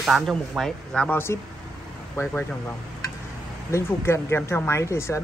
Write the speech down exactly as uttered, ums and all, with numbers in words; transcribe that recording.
Tám trong một máy, giá bao ship. Quay quay trong vòng. Linh phụ kiện kèm theo máy thì sẽ.